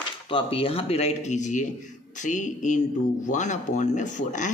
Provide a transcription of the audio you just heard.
तो आप यहाँ पे राइट कीजिए 3 into 1 upon में 4।